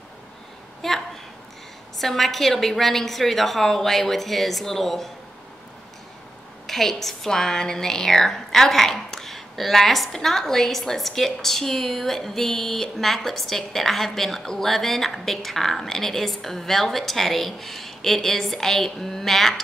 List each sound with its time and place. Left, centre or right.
0.8 s a sound: centre
2.0 s a woman's voice: centre
6.7 s a woman's voice: centre